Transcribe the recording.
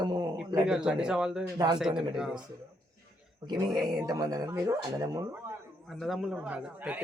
ఇప్పుడు ఇక లడ్డు సవాల్తో దాంతోనే మెయింటైన్ చేస్తారు. ఓకే, మీ ఎంతమంది అన్నారు మీరు అన్నదమ్ములు? అన్నదమ్ములు కాదు.